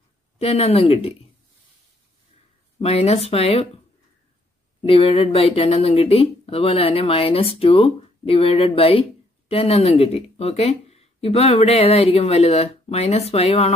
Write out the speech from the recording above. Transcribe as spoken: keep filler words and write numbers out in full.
Ten എന്നും കിട്ടി. Minus five divided by ten എന്നും കിട്ടി. അതുപോലെ തന്നെ minus two divided by ten എന്നും കിട്ടി. ഓക്കെ, ഇപ്പോൾ ഇവിടെ ഏതായിരിക്കും വലുത്? മൈനസ് ഫൈവ് ആണോ?